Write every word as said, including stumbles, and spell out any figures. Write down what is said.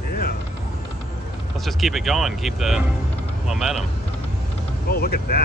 Yeah. Let's just keep it going, keep the momentum. Oh, look at that.